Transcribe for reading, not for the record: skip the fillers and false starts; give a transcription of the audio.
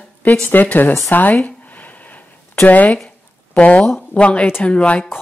Big step to the side, drag, ball, 1/8 turn right.